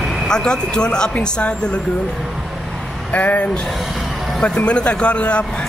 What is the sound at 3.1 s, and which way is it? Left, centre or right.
Speech, left.